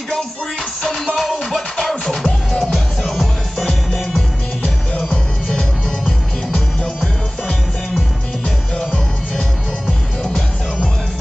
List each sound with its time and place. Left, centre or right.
0.8 s music: centre
4.9 s music: left
7.0 s music: centre
8.7 s music: left